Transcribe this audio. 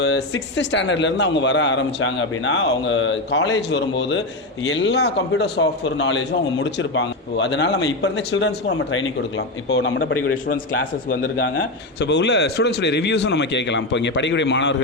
Sixth ஸ்டாண்டர்ட்லேருந்து அவங்க வர ஆரம்பித்தாங்க அப்படின்னா அவங்க காலேஜ் வரும்போது எல்லா கம்ப்யூட்டர் சாஃப்ட்வேர் நாலேஜும் அவங்க முடிச்சிருப்பாங்க. அதனால் நம்ம இப்போ இருந்தே சில்ட்ரன்ஸ்க்கும் நம்ம ட்ரைனிங் கொடுக்கலாம். இப்போ நம்மகிட்ட படிக்கக்கூடிய ஸ்டூடெண்ட்ஸ் கிளாஸஸ் வந்திருக்காங்க. ஸோ இப்போ உள்ள ஸ்டூடெண்ட்ஸுடைய ரிவ்யூஸும் நம்ம கேட்கலாம். இப்போ இங்கே படிக்கக்கூடிய மாணவர்கள்.